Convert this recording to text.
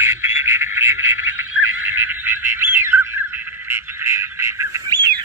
(no speech)